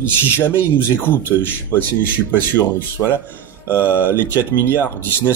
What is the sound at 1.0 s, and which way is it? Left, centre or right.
Speech, left.